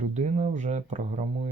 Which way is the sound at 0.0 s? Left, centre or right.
Centre.